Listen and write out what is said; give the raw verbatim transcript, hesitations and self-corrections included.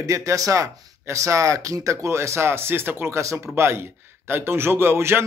Até essa, essa quinta, essa sexta colocação para o Bahia. Tá? Então o jogo é hoje à